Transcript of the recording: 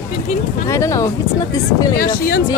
I don't know, it's not this feeling of being